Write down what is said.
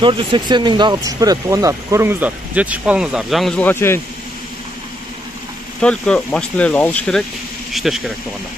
480 000 дагы түшүп берет, туугандар. Көрүңүздөр, жетишип калыңыздар. Жаңы жылга чейин только машиналерди алыш керек, иштеш керек, туугандар.